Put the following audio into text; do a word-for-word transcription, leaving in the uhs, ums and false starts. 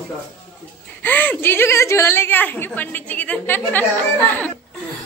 जीजू के तो झोला लेके आएंगे पंडित जी की तरह।